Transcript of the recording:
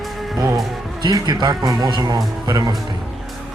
Бо тільки так ми можемо перемогти.